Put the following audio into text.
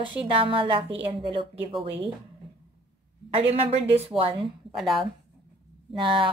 Yoshidama Lucky Envelope Giveaway. I remember this one pala na